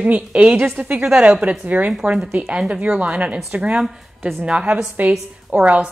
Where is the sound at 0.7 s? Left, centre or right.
Right.